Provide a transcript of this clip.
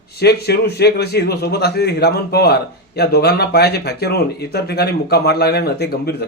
शेख शेरू शेख रशीद व सोबत असलेले हिरामन पवार या दोघांना पायाचे फ्रॅक्चर होऊन इतर ठिकाणी मुक्का मार लागल्यानं ते गंभीर जखमी.